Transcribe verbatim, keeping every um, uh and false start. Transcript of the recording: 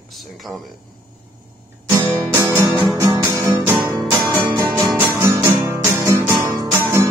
And comment.